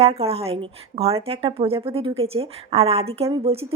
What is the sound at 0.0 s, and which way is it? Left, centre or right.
Speech, right.